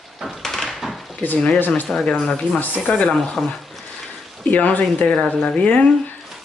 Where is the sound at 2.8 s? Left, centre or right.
Left.